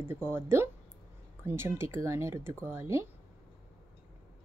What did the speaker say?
రుద్దుకోవద్దు, కొంచెం తిక్కుగానే రుద్దుకోవాలి.